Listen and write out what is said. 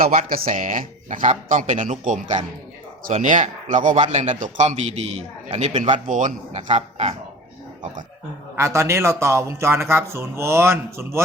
เราวัดกระแสนะครับ ต้องเป็นอนุกรมกัน ส่วนเนี้ยเราก็วัดแรงดันตกคร่อม VD อันนี้เป็นวัดโวลต์นะครับอ่ะ เอาก่อน อ่ะตอนนี้เราต่อวงจรนะครับ0โวลต์0โวลต์